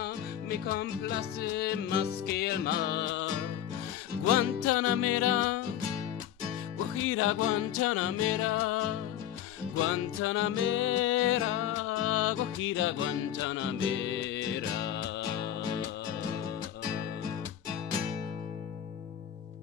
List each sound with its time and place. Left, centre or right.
0.0 s music: left
4.3 s music: left
7.0 s music: left